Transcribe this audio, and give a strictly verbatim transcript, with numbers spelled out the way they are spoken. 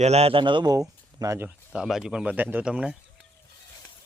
પહેલાં હતા નતો બહુ, ના જો તો આ બાજુ પણ બતાવી દઉં તમને.